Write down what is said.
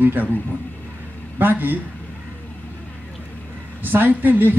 दुईटा रूप हुन्। बाँकी साहित्य लेखी।